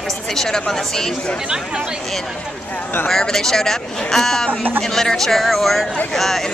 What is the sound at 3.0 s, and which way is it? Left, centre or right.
Speech, centre.